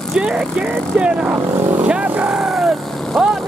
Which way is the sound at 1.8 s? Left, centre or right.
Right.